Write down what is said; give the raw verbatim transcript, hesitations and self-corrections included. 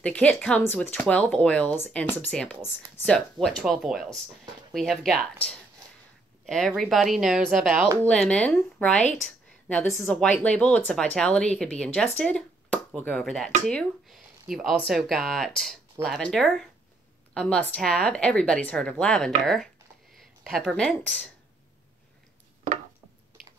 The kit comes with twelve oils and some samples. So what twelve oils? We have got, everybody knows about lemon, right? Now this is a white label. It's a vitality. It could be ingested. We'll go over that too. You've also got lavender, a must-have. Everybody's heard of lavender. Peppermint,